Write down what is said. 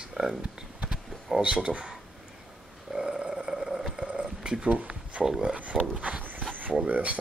And all sort of people for their.